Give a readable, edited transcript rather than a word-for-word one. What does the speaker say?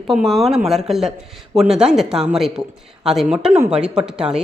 விருப்பமான மலர்களில் ஒன்று தான் இந்த தாமரைப்பூ. அதை மட்டும் நம்ம வழிபட்டுட்டாலே